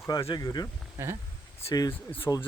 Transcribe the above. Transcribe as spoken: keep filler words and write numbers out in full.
Ağaca görüyorum. Hı hı. Şey, solucan.